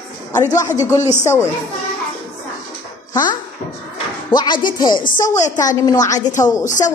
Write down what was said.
أريد واحد يقول لي سويت. ها؟ وعدتها، سويت أنا من وعدتها وسويت.